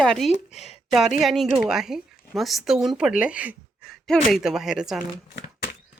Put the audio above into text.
ज्वारी ज्वारी आणि गहू आहे. मस्त ऊन पडलंय, ठेवलं इथं बाहेरच आणून.